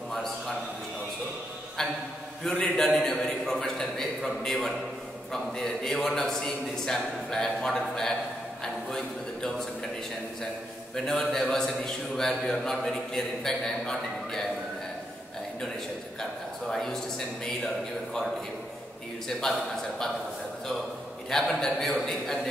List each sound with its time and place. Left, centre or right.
2.4 s a man's voice: centre
2.8 s a man's voice: centre
11.1 s a man's voice: centre
16.2 s speech: centre
21.3 s a man's voice: centre